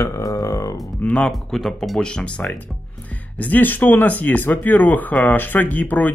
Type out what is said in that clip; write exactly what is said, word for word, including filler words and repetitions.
на каком-то побочном сайте. Здесь что у нас есть? Во-первых, шаги пройденные.